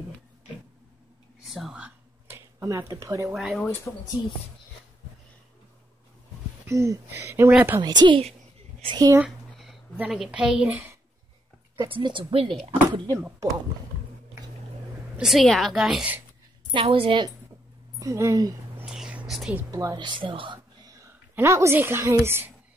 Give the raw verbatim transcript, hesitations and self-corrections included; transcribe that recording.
So, I'm gonna have to put it where I always put my teeth. And when I put my teeth, it's here. Then I get paid. Got a little willy. I put it in my bum. So yeah, guys, that was it. And this tastes blood still. And that was it, guys.